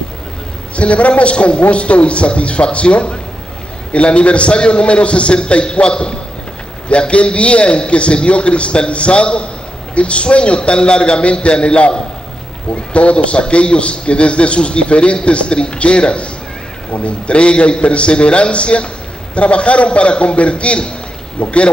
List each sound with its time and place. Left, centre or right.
0.7 s a man's voice: left